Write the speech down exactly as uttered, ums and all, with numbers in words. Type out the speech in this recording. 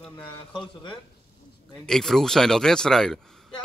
Een uh, grote run. Ik vroeg, zijn dat wedstrijden?